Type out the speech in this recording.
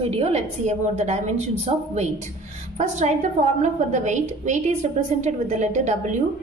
Video, let's see about the dimensions of weight. First, write the formula for the weight. Weight is represented with the letter W.